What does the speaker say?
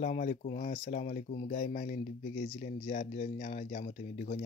Asalaamaaleykum, asalaamaaleykum gars yi, maa ngi leen di bëggee, di leen ziar, di leen ñaanal jàmm tamit di ko.